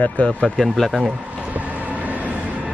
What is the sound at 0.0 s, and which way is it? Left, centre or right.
Speech, left.